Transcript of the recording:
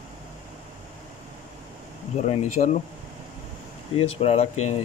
Vamos a reiniciarlo y esperar a que